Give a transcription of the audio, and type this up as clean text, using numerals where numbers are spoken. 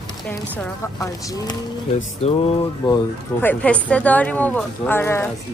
بریم سراغ آجیل. پسته و با پسته داریم و آره.